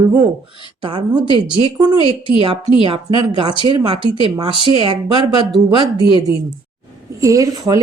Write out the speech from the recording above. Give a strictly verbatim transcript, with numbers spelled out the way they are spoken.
বলবো, তার মধ্যে যে কোনো একটি আপনি আপনার গাছের মাটিতে মাসে একবার বা দুবার দিয়ে দিন। এর ফলে।